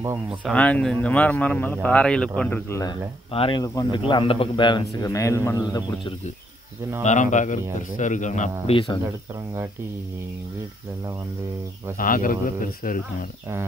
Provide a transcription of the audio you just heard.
சாய்ந்து இந்த மாதிரி மரம் மேலே பாறையில் உட்காந்துருக்குல்ல, பாறையில் உட்காந்துருக்குல்ல, அந்த பக்கம் பேலன்ஸ் இருக்குது. மேல் மண்ணில் தான் பிடிச்சிருக்கு. மரம் பார்க்கறதுக்கு பெருசாக இருக்கு, ஆனால் அப்படியே சாய்ந்து எடுக்கிறங்காட்டி வீட்டிலலாம் வந்து பார்க்கறதுக்கு தான் பெருசாக இருக்கு மரம்.